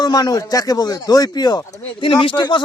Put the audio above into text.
মানুষ যাকে বলে দই প্রিয়, তিনি মিষ্টি পছন্দ।